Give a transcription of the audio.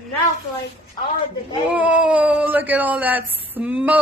Smells like all the Whoa, look at all that smoke.